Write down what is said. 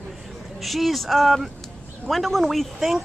She's, Gwendolyn, we think,